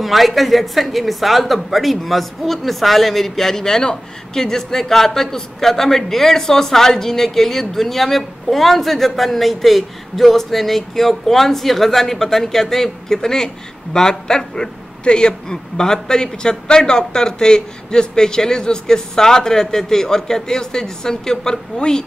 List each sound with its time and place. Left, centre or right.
0.0 s speech: centre